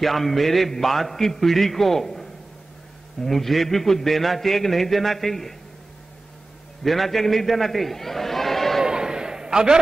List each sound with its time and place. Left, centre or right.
0.0 s a man's voice: centre
6.8 s a man's voice: centre
8.8 s a sound: centre